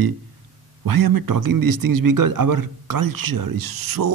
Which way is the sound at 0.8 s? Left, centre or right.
Right.